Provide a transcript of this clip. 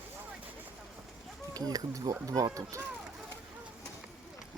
Такі їх два тут.